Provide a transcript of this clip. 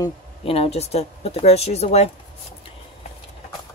You know, just to put the groceries away.